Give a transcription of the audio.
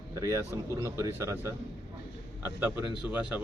तर या संपूर्ण परिसराचा आत्तापर्यंत सुभाष.